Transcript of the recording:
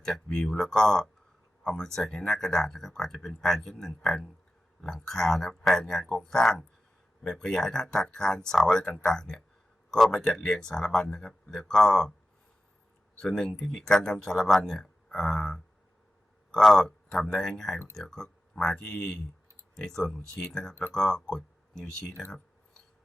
จากวิวแล้วก็ เอามาใส่ในหน้ากระดาษนะครับก็อาจจะเป็นแปลนชั้นหนึ่งแปลน หลังคานะแปลนงานโครงสร้าง แบบขยายหน้าตัดคานเสาอะไรต่างๆเนี่ย ก็มาจัดเรียงสารบัญนะครับ แล้วก็ ส่วนหนึ่งเทคนิคการทำสารบัญเนี่ย ก็ทำได้ง่ายๆเดี๋ยวก็มาที่ ในส่วนของชีตนะครับ แล้วก็กด new sheet นะครับ